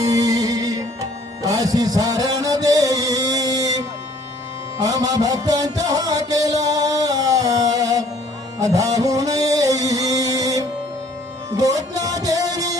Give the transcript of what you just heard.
अशी सारण देई, आम्हा भक्तांच्या हा केला धावून येई गोटना देवी.